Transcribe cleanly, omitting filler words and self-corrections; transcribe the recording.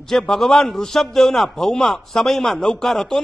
જે ભગવાન ઋષભદેવના ભવમાં સમયમાં નવકાર હતો.